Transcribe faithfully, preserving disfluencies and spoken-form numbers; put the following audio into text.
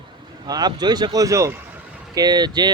આપ જોઈ શકો છો કે જે.